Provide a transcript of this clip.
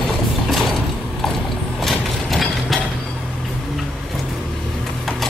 (no speech)